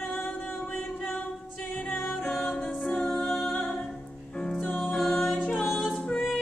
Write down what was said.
Of the window, staying out of the sun. So I chose.